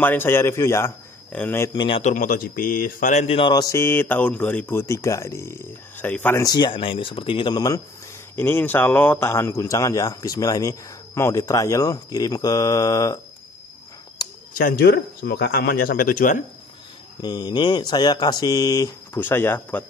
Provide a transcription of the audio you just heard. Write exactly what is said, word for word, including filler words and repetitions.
Kemarin saya review ya, unit miniatur MotoGP Valentino Rossi tahun dua ribu tiga ini seri Valencia. Nah, ini seperti ini teman-teman. Ini insya Allah tahan guncangan ya. Bismillah, ini mau di trial kirim ke Cianjur, semoga aman ya sampai tujuan. Nih, ini saya kasih busa ya buat